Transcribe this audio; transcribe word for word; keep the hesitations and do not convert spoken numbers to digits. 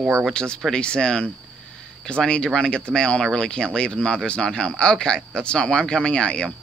Which is pretty soon, because I need to run and get the mail and I really can't leave and Mother's not home. Okay, that's not why I'm coming at you.